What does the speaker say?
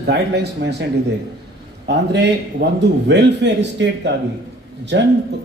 Guidelines mention ಇದೆ. ಅಂದರೆ ಒಂದು ವೆಲ್ಫೇರ್ ಸ್ಟೇಟ್ಗಾಗಿ ಜನ್.